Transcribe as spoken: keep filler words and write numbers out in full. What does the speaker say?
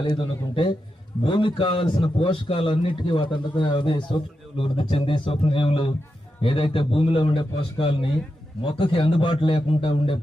దున్నుకుంటే భూమికి కావాల్సిన పోషకాలన్నిటికీ వాటంతట అవి సూక్ష్మజీవులు వృద్ధి చెంది, సూక్ష్మజీవులు ఏదైతే భూమిలో ఉండే పోషకాలని మొక్కకి అందుబాటు లేకుండా ఉండే.